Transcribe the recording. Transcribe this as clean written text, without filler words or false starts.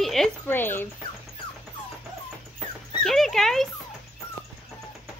He is brave. Get it, guys.